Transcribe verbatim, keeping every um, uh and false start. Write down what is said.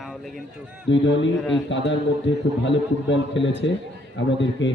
হলে কিন্তু দুই দলই এই কাদার মধ্যে খুব ভালো ফুটবল খেলেছে আমাদেরকে।